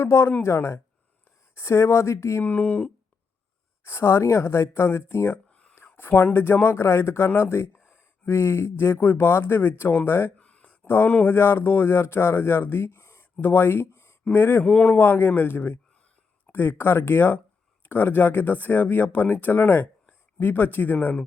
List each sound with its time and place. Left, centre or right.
0.0 s speech: left
0.4 s speech: left
2.4 s speech: left
3.8 s speech: left
5.5 s a sound: left
5.7 s a sound: left
6.3 s speech: left
10.3 s a sound: left
10.8 s speech: left
14.3 s speech: left
14.6 s speech: left
14.9 s speech: left